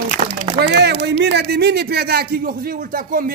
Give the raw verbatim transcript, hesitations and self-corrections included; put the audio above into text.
وایي وایي مینه د مینې پیدا کېږي، خو زه ورته کوم.